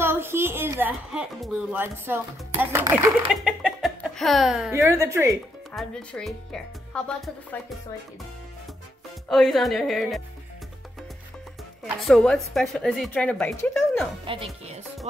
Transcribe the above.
So he is a het blue line, so that's You're the tree. I'm the tree. Here, how about to the ficus so I can... Oh, he's on your hair now. Yeah. So what's special? Is he trying to bite you though? No. I think he is.